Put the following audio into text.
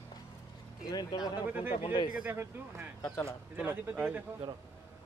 কাচালা চলো, ধরো।